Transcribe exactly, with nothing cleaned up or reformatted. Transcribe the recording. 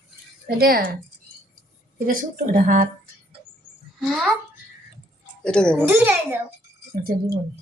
এটা এটা ছোট, এটা হাত। হাত। এটা দেবো। দুইটাই দাও। আচ্ছা, দিব।